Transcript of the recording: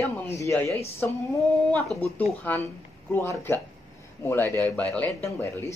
Membiayai semua kebutuhan keluarga, mulai dari bayar ledeng, bayar listrik.